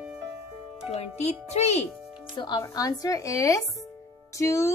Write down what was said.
23. So our answer is 2.